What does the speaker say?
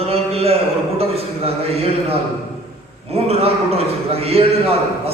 நாட்களில் ஒரு கூட்டம் வச்சிருக்கிறாங்க, 7 நாள், 3 நாள் கூட்டம் வச்சிருக்கிறாங்க, 7 நாள்.